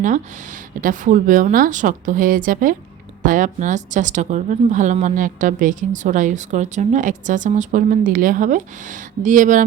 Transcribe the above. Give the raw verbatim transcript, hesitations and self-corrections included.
না, এটা ফুলবেও না, শক্ত হয়ে যাবে। তাই আপনারা চেষ্টা করবেন ভালো মানে একটা baking soda use করার জন্য। এক চা চামচ পরিমাণ দিলে হবে। দিয়ে এবার।